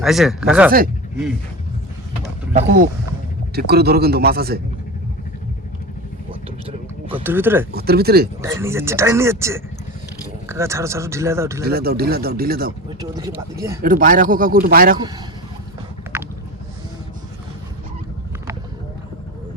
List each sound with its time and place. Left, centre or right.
0.0 s speech: centre
2.5 s speech: right
6.7 s speech: centre
7.7 s speech: right
8.4 s speech: centre
11.6 s speech: right
13.0 s speech: centre
13.8 s speech: right